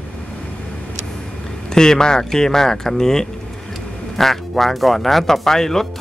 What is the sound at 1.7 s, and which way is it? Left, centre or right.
Speech, centre.